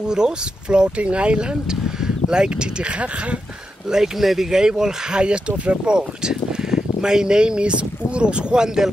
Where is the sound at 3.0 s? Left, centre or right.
Right.